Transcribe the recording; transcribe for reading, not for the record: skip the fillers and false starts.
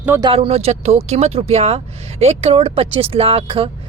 દારૂનો જથ્થો કિંમત રૂપિયા 1 કરોડ 25 લાખ.